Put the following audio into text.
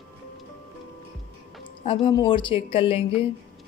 अब हम और चेक कर लेंगे।